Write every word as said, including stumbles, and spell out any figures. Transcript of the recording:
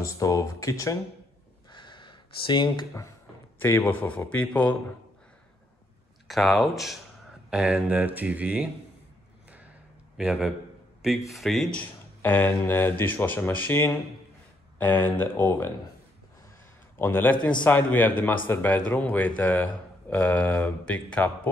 Stove kitchen, sink, table for four people, couch and uh, T V. We have a big fridge and a dishwasher machine and oven. On the left hand side we have the master bedroom with a, a big cupboard.